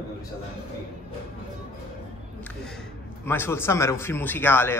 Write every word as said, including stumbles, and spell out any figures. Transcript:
My Soul Summer è un film musicale.